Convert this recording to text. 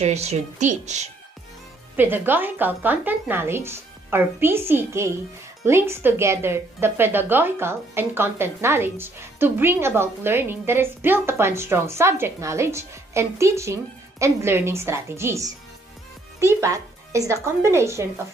Should teach. Pedagogical Content Knowledge, or PCK, links together the pedagogical and content knowledge to bring about learning that is built upon strong subject knowledge and teaching and learning strategies. TPACK is the combination of